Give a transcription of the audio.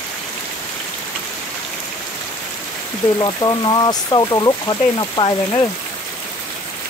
Từ lọt cho nó sâu trong lúc khó đây nó phải rồi nữa.